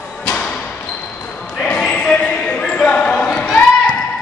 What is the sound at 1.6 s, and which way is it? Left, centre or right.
Basketball bounce, centre.